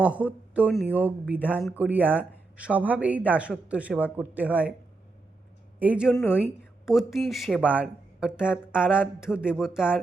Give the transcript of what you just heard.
মহত্ব নিয়োগ বিধান করিয়া স্বভাবেই দাসত্ব সেবা করতে হয়। এই জন্যই পতি সেবার অর্থাৎ আরাধ্য দেবতার।